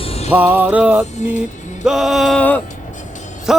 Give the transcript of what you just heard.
바람이 분다.